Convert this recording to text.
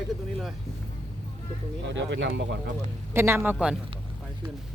ขึ้นตรงนี้เลย ขึ้นตรงนี้ เอาเดี๋ยวไปนำมาก่อนครับ ไปนำเอาก่อน ไปขึ้น